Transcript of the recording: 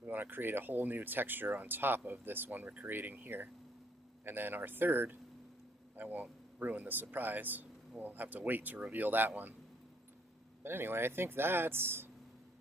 We want to create a whole new texture on top of this one we're creating here. And then our third, I won't ruin the surprise. We'll have to wait to reveal that one. But anyway, I think that's